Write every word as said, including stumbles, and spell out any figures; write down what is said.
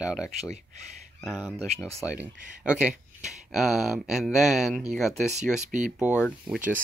Out actually. Um, there's no sliding. Okay. Um, and then you got this U S B board, which is